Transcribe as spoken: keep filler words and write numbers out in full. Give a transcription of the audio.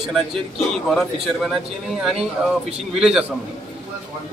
की घरां फिशरमॅनाची आनी फिशींग विलेज आसा म्हणून.